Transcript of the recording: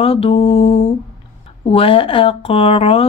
وأقرضوا.